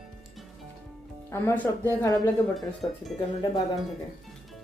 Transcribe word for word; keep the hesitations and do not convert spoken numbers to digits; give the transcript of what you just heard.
আমার সব থেকে খারাপ লাগে বাটারস্কচ খেতে, কারণ এটা বাদাম থাকে।